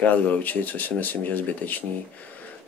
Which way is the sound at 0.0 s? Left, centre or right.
Left.